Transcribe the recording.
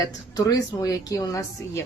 Туризму, який у нас є.